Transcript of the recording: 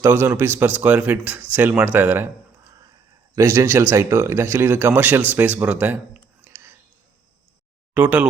₹1000 per square feet sale ಮಾಡ್ತಾ ಇದ್ದಾರೆ. Residential site ಇದು. ಆ್ಯಕ್ಚುಲಿ ಇದು ಕಮರ್ಷಿಯಲ್ ಸ್ಪೇಸ್ ಬರುತ್ತೆ. ಟೋಟಲ್.